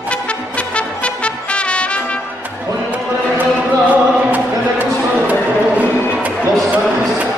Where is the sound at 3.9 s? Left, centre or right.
Right.